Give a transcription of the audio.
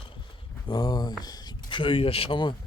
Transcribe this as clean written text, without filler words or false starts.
Ay, köy yaşamı.